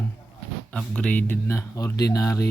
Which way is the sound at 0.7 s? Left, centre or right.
Centre.